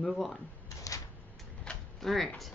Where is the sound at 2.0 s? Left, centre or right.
Centre.